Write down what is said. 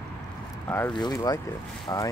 I really like it. I